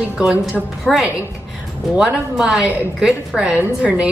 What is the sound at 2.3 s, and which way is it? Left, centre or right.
A woman's voice, centre.